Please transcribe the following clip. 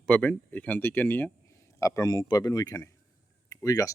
পাবেন এখান থেকে নিয়ে আপনার মুখ পাবেন ওইখানে, ওই গাছ।